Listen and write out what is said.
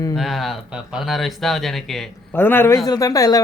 16 வயசு தான் ஆகுது எனக்கு. 16 வயசுல தான்டா எல்லா.